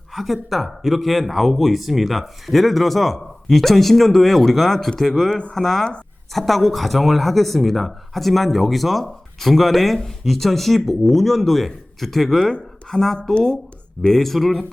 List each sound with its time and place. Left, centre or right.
0.1 s speech: centre
5.3 s speech: left
5.5 s speech: centre